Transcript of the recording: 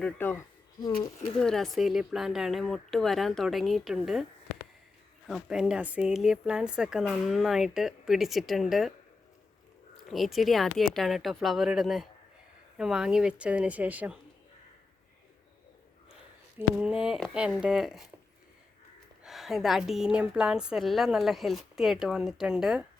കേട്ടോ. ഇതൊരു അസേലിയ പ്ലാന്റാണ്. മൊട്ട് വരാൻ തുടങ്ങിയിട്ടുണ്ട്. അപ്പോൾ എന്റെ അസേലിയ പ്ലാന്റ്സൊക്കെ നന്നായിട്ട് പിടിച്ചിട്ടുണ്ട്. ഈ ചെടി ആദ്യമായിട്ടാണ് കേട്ടോ ഫ്ലവർ ഇടുന്നത്, ഞാൻ വാങ്ങി വെച്ചതിന് ശേഷം. പിന്നെ എന്റെ ഇത് അഡീനിയം പ്ലാന്റ്സ് എല്ലാം നല്ല ഹെൽത്തി ആയിട്ട് വന്നിട്ടുണ്ട്.